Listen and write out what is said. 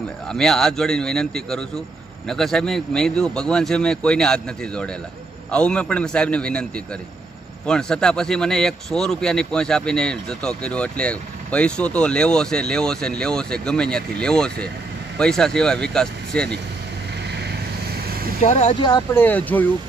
મેં હાથ જોડીને વિનંતી કરું છું, નકર સાહેબ મેં કીધું ભગવાન છે, મેં કોઈને હાથ નથી જોડેલા, આવું મેં પણ સાહેબને વિનંતી કરી, પણ છતાં પછી મને એક 100 રૂપિયાની પહોંચ આપીને જતો કર્યો. એટલે પૈસો તો લેવો છે, લેવો છે ને લેવો છે, ગમે ત્યાંથી લેવો છે, પૈસા સિવાય વિકાસ છે નહીં. ત્યારે આજે આપણે જોયું.